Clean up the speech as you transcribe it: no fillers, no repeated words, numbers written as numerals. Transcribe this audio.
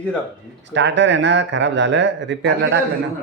Starter आहे ना खराब झालं, रिपेअरला टाकलं ना.